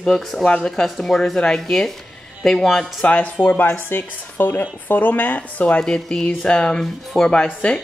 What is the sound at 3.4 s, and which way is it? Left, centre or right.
Speech, left.